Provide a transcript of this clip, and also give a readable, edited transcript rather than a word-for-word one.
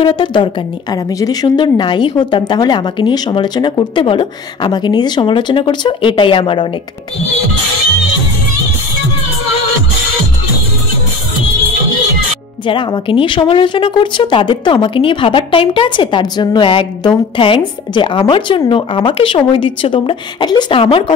সুন্দরতার দরকার নেই। আর আমি যদি সুন্দর নাই হতাম তাহলে আমাকে নিয়ে সমালোচনা করতে বলো? আমাকে নিয়ে যে সমালোচনা করছো এটাই আমার অনেক। যারা আমাকে নিয়ে সমালোচনা করছো তাদের তো আমাকে নিয়ে ভাবার টাইমটা আছে, তার জন্য একদম thanks যে আমার জন্য আমাকে সময় দিচ্ছ তোমরা, অ্যাটলিস্ট আমার।